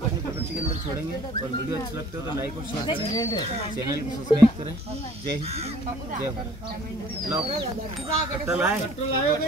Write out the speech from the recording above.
अपनी प्रकृति के अंदर छोड़ेंगे। और वीडियो अच्छा लगता हो तो लाइक और शेयर करें, चैनल को सब्सक्राइब करें। जय हिंद, जय भारत। लो कट्टा लाए।